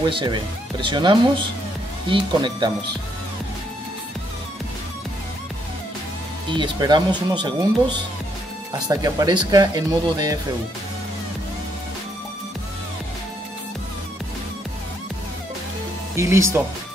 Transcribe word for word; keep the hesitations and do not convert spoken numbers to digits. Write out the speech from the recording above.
U S B. Presionamos y conectamos. Y esperamos unos segundos hasta que aparezca en modo D F U. Y listo.